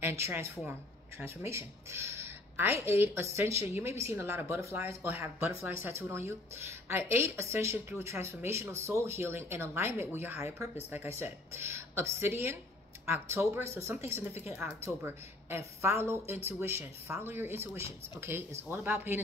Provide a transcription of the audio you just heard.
And transform. Transformation. I aid ascension. You may be seeing a lot of butterflies or have butterflies tattooed on you. I aid ascension through transformational soul healing and alignment with your higher purpose, like I said. Obsidian, October, so something significant in October, and follow intuition. Follow your intuitions, okay? It's all about paying